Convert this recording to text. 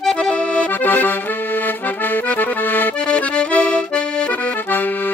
(no speech)